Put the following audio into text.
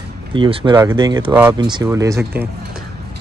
तो ये उसमें रख देंगे, तो आप इनसे वो ले सकते हैं।